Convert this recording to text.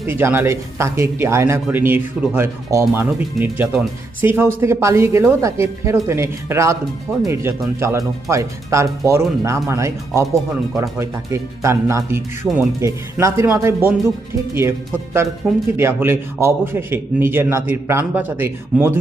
জানালে তাকে একটি আয়নাঘরে নিয়ে শুরু হয় অমানবিক নির্যাতন। সেফ হাউস থেকে পালিয়ে গেলেও তাকে ফেরত এনে রাতভর নির্যাতন চালানো হয়। তারপরও না মানায় অপহরণ করা হয় তাকে, তার নাতি সুমনকে। নাতির মাথায় বন্দুক ঠেকিয়ে হত্যার হুমকি দেওয়া হলে অবশেষে নিজের নাতির প্রাণ বাঁচাতে মধু।